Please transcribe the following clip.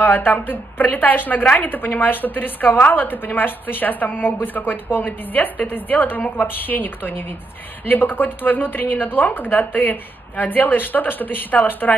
Там ты пролетаешь на грани, ты понимаешь, что ты рисковала, ты понимаешь, что ты сейчас там мог быть какой-то полный пиздец, ты это сделал, этого мог вообще никто не видеть. Либо какой-то твой внутренний надлом, когда ты делаешь что-то, что ты считала, что